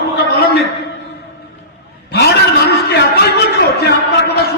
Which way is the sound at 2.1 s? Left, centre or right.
Left.